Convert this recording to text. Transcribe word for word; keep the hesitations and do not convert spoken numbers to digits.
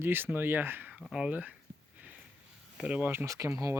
Дійсно є, але переважно з ким говорити.